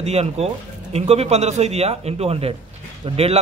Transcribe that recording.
दिया उनको, इनको भी 1500 ही दिया इंटू 100, तो 1.5 लाख।